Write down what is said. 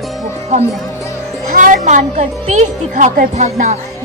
वो हम नहीं। हार मानकर पीठ दिखाकर भागना।